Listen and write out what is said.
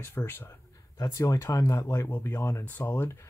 Versa. That's the only time that light will be on and solid.